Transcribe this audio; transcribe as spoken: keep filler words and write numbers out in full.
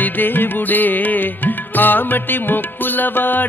దేవుడే ఆమటి మొక్కులవాడే.